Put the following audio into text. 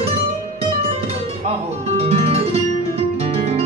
Sağ olun.